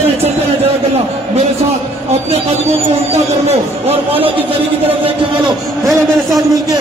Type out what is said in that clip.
चलते रहे जज़ाकल्लाह। मेरे साथ अपने कदमों को उल्टा कर लो और मौला की दरी की तरफ देख के बोलो, बोलो मेरे साथ मिलके।